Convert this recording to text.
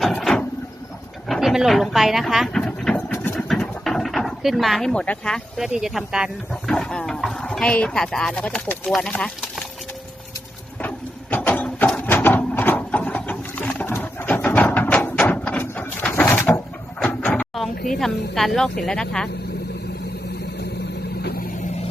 ที่มันหล่นลงไปนะคะ ขึ้นมาให้หมดนะคะ เพื่อที่จะทำการ ให้สะอาดแล้วก็จะปลูกบัวนะคะ คลองที่ทำการลอกเสร็จแล้วนะคะ